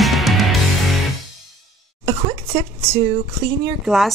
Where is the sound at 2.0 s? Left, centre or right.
Right.